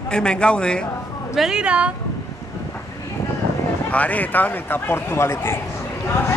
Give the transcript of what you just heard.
Hemen gaude. Begira! Areetan eta Portugalete.